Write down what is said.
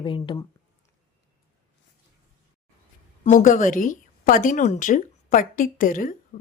வேண்டும். முகவரி: 11, பட்டித்தெரு,